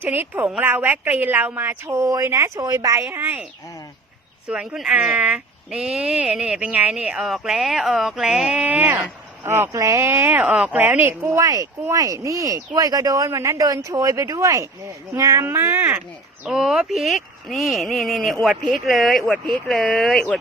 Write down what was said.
ชนิดผงเราแวกกรีนเรามาโชยนะ โชยใบให้ สวนคุณอา นี่นี่เป็นไงนี่ออกแล้วออกแล้ว ออกแล้วออกแล้วนี่กล้วย กล้วย นี่กล้วยก็โดนวันนั้นโดนโชยไปด้วย งามมาก โอ้พริก นี่นี่นี่นี่อวดพริกเลย อวดพริกเลยอวด